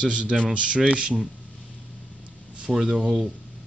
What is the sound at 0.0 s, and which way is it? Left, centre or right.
Speech, right.